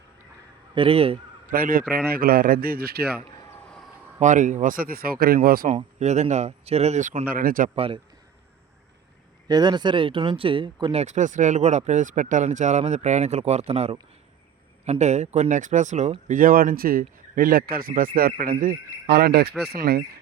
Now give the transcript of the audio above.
పెరిగే రైల్వే ప్రయాణికుల రద్దీ దృష్ట్యా వారి వసతి సౌకర్యం కోసం ఈ విధంగా చర్యలు తీసుకుంటున్నారని చెప్పాలి. ఏదైనా సరే ఇటు నుంచి కొన్ని ఎక్స్ప్రెస్ రైలు కూడా ప్రవేశపెట్టాలని చాలామంది ప్రయాణికులు కోరుతున్నారు. అంటే కొన్ని ఎక్స్ప్రెస్లు విజయవాడ నుంచి వెళ్ళి ఎక్కాల్సిన పరిస్థితి ఏర్పడింది. అలాంటి ఎక్స్ప్రెస్లని.